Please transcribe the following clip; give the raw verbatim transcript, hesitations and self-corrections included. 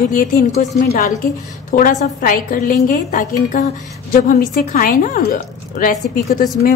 लिए थे इनको इसमें डाल के थोड़ा सा फ्राई कर लेंगे, ताकि इनका जब हम इसे खाएं ना रेसिपी को तो इसमें।